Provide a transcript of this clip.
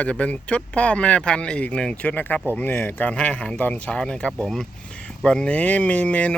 จะเป็นชุดพ่อแม่พันธุ์อีกหนึ่งชุดนะครับผมเนี่ยการให้อาหารตอนเช้านะครับผม วันนี้มีเมนู